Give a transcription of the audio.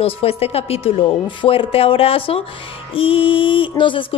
Nos fue este capítulo. Un fuerte abrazo y nos escuchamos.